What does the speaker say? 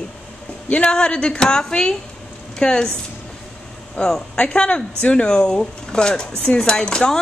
You know how to do coffee? Because, well, I kind of do know, but since I don't